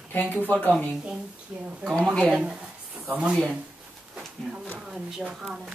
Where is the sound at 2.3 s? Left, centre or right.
Centre.